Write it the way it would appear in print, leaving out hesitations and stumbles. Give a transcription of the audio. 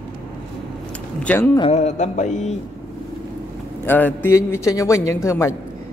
អញ្ចឹងដើម្បីទាញវាចេញទៅវិញយើងធ្វើម៉េច?